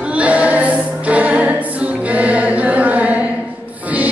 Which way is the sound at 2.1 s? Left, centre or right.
Centre.